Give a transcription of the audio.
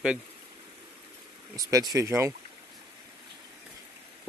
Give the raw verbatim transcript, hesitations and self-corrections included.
Pé de, uns pés de feijão.